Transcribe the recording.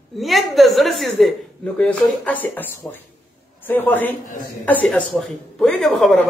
نیت د زړه څیز دی. نو که یو سړی هسې اس خوښي، څه یې خوښي؟ هسې اس خوښي، پوهېږې په خبره؟